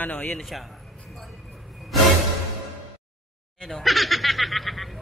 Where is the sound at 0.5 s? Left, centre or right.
Centre.